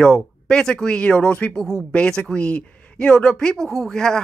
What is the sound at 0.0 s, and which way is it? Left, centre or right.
Speech, centre.